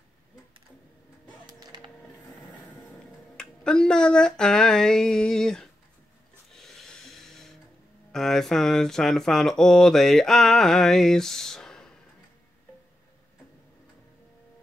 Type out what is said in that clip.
Another eye. I found trying to find all the eyes.